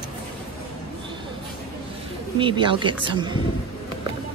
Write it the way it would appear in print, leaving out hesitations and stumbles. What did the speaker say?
Maybe I'll get some.